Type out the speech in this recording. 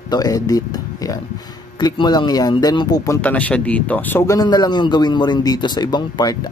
To edit. Ayan. Click mo lang yan, then mapupunta na siya dito. So, ganun na lang yung gawin mo rin dito sa ibang part.